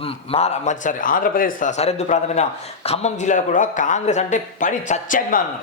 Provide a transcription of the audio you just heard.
Sorry Andhra Pradesh సరిహద్దు ప్రాంతమైన ఖమ్మం జిల్లాలో కూడా కాంగ్రెస్ అంటే పడి చచ్చే అభిమానులు.